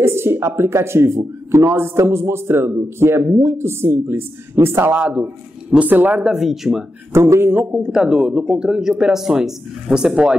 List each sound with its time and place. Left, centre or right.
0.0 s speech: right
2.0 s speech: right
5.8 s speech: right
6.3 s speech: centre
7.1 s speech: right
7.8 s speech: centre